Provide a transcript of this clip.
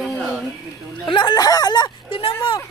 Hala, hala, hala. Tingnan mo.